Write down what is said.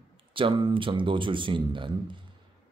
점 정도 줄 수 있는.